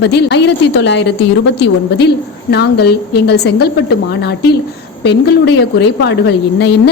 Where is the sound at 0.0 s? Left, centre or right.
Left.